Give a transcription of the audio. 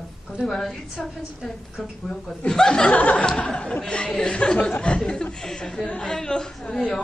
감독님 말한 1차 편집 때 그렇게 보였거든요. 네, 저도 계속 그랬는데 오늘.